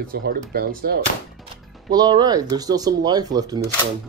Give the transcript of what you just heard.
It's so hard it bounced out. Well, all right, there's still some life left in this one.